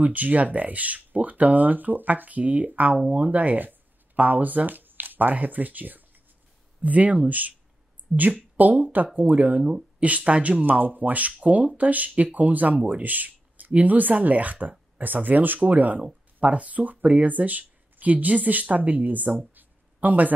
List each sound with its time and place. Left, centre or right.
0.0 s speech: right
9.6 s speech: centre
9.9 s speech: right
10.6 s speech: right
19.5 s a sound: right